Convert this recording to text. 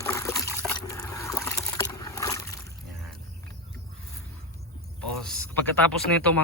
Yan. Tapos, pagkatapos nito mga